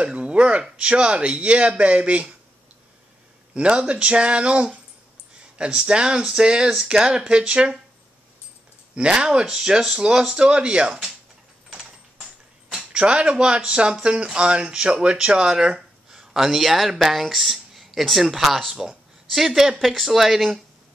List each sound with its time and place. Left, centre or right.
0.0 s speech: right
3.5 s speech: right
8.9 s speech: right
9.5 s speech: centre
11.7 s mechanisms: centre
12.7 s speech: right
16.3 s speech: centre